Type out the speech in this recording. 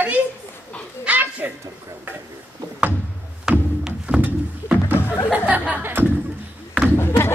Ready? Action! Tough crowd we got here.